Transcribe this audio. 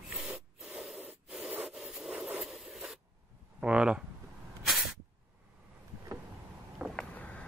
Voilà.